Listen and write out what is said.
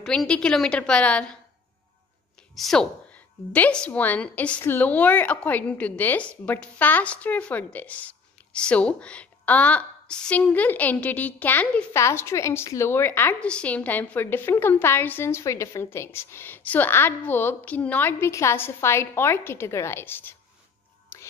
20 km per hour. So this one is slower according to this, but faster for this. So a single entity can be faster and slower at the same time for different comparisons for different things. So adverb cannot be classified or categorized.